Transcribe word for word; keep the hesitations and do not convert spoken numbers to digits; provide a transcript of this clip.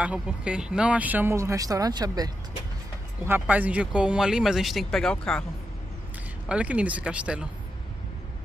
Porque não achamos um restaurante aberto. O rapaz indicou um ali, mas a gente tem que pegar o carro. Olha que lindo esse castelo.